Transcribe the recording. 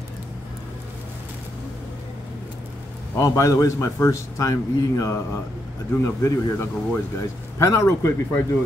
Oh, and by the way, this is my first time eating, doing a video here at Uncle Roy's, guys. Pan out real quick before I do.